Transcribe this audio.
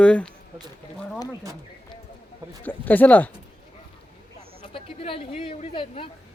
कशाला? आता किती राहिली? ही एवढीच आहेत ना?